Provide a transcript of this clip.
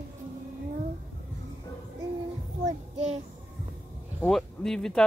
What? Leave it.